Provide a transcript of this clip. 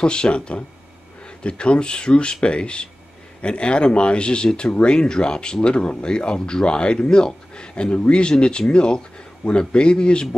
Placenta that comes through space and atomizes into raindrops, literally, of dried milk. And the reason it's milk, when a baby is